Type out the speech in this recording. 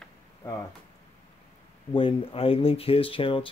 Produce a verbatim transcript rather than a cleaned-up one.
Uh, when I link his channel to